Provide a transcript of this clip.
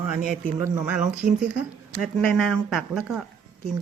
อันนี้ไอติมรสนมอ่ะลองชิมสิคะนายลองตักแล้วก็กิน